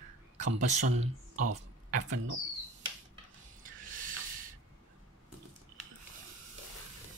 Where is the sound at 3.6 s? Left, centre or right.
Right.